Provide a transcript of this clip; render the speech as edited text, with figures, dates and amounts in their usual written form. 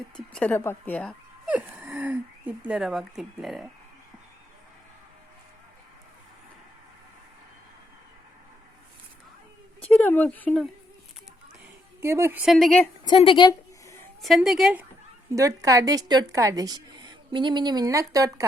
Tiplere bak ya. Tiplere bak tiplere. Şuna bak şuna. Gel bak sen de gel. Sen de gel. Sen de gel. Dört kardeş, dört kardeş. Mini mini minnak dört kardeş.